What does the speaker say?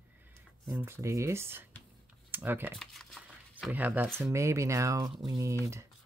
In place. Okay, so we have that. So maybe now we need